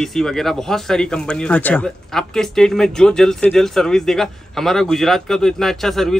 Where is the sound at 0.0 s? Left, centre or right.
Centre.